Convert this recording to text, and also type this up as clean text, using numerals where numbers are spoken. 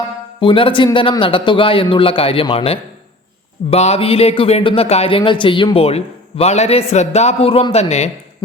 പുനർചിന്തനം നടത്തുക എന്നുള്ള കാര്യമാണ്. ഭാവിയിലേക്ക് വേണ്ടുന്ന കാര്യങ്ങൾ ചെയ്യുമ്പോൾ വളരെ ശ്രദ്ധാപൂർവം തന്നെ.